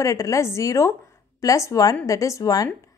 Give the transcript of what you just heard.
நியூமரேட்டரில் 0 plus 1, that is 1.